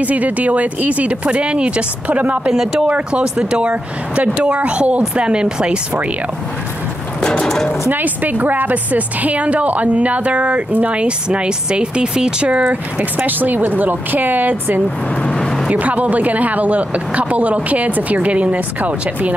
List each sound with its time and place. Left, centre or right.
0.0 s a woman's voice: right
2.5 s speech: centre
2.9 s a woman's voice: right
7.2 s bird: centre
7.9 s a woman's voice: right
13.2 s a woman's voice: right